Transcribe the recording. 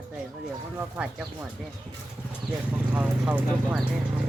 ใส่เขาเรียกมันว่าผาดจักหวดเด้ เรียกของเขาเขาทุกหวดเด้ของ